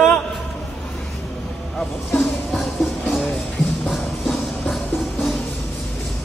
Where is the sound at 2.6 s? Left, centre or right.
Centre.